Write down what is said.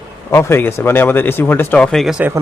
Of হয়ে গেছে, মানে আমাদের এসি ভোল্টেজটা অফ হয়ে গেছে। এখন।